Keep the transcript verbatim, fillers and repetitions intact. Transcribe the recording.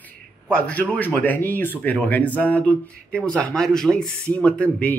Quadro de luz moderninho, super organizado. Temos armários lá em cima também.